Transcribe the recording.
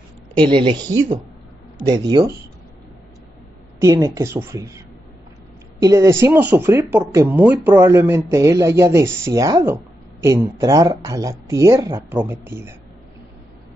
El elegido de Dios tiene que sufrir. Y le decimos sufrir porque muy probablemente él haya deseado entrar a la tierra prometida.